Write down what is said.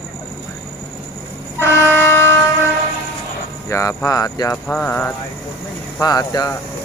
อย่าพลาด อย่าพลาด พลาดจะ